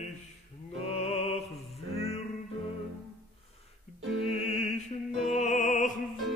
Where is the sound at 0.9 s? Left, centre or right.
Left.